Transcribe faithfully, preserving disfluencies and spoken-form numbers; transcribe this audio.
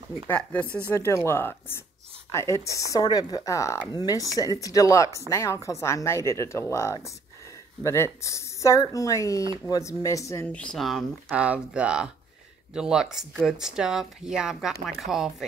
This is a deluxe. It's sort of uh, missing. It's deluxe now 'cause I made it a deluxe. But it certainly was missing some of the deluxe good stuff. Yeah, I've got my coffee.